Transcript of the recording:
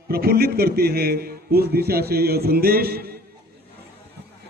प्रफुल्लित करती है। उस दिशा से यह संदेश।